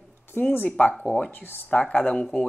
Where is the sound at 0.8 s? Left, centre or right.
Left.